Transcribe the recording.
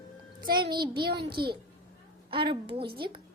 Це мій біленький арбузик.